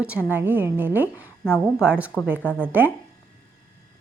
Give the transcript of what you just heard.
ಚೆನ್ನಾಗಿ ಎಣ್ಣೆಯಲ್ಲಿ ನಾವು ಬಾಡಿಸ್ಕೋಬೇಕಾಗತ್ತೆ.